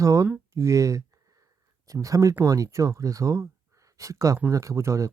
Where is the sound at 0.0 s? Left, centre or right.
Right.